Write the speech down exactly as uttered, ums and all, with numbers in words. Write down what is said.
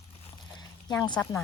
ย่างซับหนา